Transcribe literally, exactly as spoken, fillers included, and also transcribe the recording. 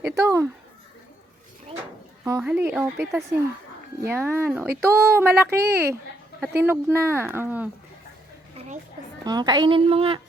Ito. Oh, hali. Oh, pitas eh. Yan. Oh, ito, malaki. Atinog na. Oh. Aray ko. Mm, kainin mo nga.